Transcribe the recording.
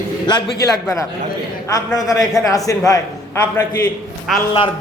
লাগবে কি লাগবে না? আপনারা যারা এখানে আছেন ভাই, আপনার কি আল্লাহর